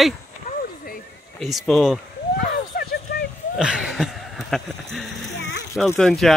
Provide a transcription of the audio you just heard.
How old is he? He's 4. Wow, such a brave boy. Yeah. Well done, Jack.